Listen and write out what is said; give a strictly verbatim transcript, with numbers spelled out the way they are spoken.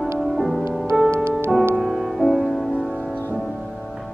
(no speech)